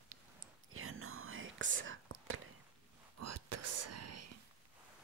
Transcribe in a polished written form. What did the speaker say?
You know exactly what to say.